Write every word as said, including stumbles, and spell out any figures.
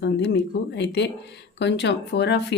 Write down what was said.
మీకు అయితే కొంచెం ఫోర్ ఆఫ్.